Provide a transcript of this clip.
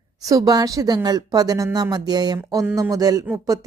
സുഭാഷിതങ്ങൾ 11-ാം അധ്യായം 1 മുതൽ.